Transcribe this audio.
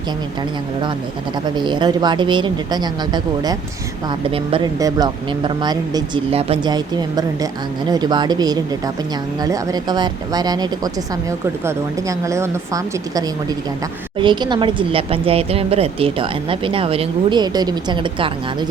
വേണ്ടിയിട്ടാണ് ഞങ്ങളിവിടെ വന്നേക്കുന്നത് കേട്ടോ. അപ്പോൾ വേറെ ഒരുപാട് പേരുണ്ട് കേട്ടോ ഞങ്ങളുടെ കൂടെ. വാർഡ് മെമ്പറുണ്ട്, ബ്ലോക്ക് മെമ്പർമാരുണ്ട്, ജില്ലാ പഞ്ചായത്ത് മെമ്പറുണ്ട്, അങ്ങനെ ഒരുപാട് പേരുണ്ട് കേട്ടോ. അപ്പം ഞങ്ങൾ അവരൊക്കെ വരാനായിട്ട് കുറച്ച് സമയമൊക്കെ എടുക്കും. അതുകൊണ്ട് ഞങ്ങൾ ഒന്ന് ഫാം ചുറ്റിക്കറങ്ങിക്കൊണ്ടിരിക്കേണ്ട. അപ്പോഴേക്കും നമ്മുടെ ജില്ലാ പഞ്ചായത്ത് മെമ്പർ എത്തി കേട്ടോ. എന്നാൽ പിന്നെ അവരും കൂടിയായിട്ട് ഒരുമിച്ച് അങ്ങോട്ട് കറങ്ങാമെന്ന്.